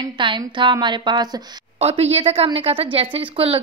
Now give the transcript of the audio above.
Time था हमारे पास। और फिर ये तक हमने कहा था जैसे इसको।